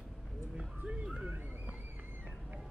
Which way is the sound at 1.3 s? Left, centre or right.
Right.